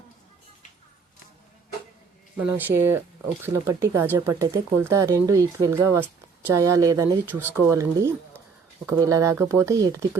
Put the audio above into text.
మనం ఉక్సుల పట్టి కాజా పట్టి అయితే కొలత రెండు ఈక్వల్గా వచ్చాయా లేదనేది చూసుకోవాలండి. ఒకవేళ రాకపోతే ఎటు దిక్కు.